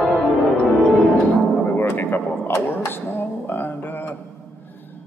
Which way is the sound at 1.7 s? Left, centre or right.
Left.